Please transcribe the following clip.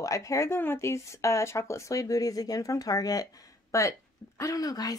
I paired them with these chocolate suede booties again from Target, but I don't know, guys.